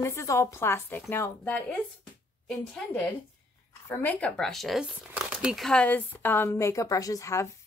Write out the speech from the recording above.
This is all plastic. Now that is intended for makeup brushes because makeup brushes have